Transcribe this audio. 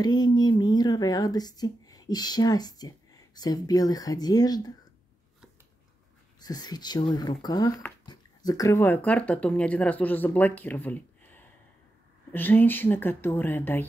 Мира, радости и счастья. Вся в белых одеждах, со свечой в руках. Закрываю карту, а то меня один раз уже заблокировали. Женщина, которая дает.